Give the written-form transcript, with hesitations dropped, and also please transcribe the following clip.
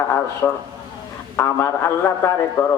আরশ, আমার আল্লাহ তারে গরম।